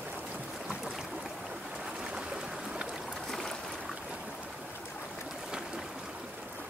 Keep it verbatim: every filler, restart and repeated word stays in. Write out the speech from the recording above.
(no speech)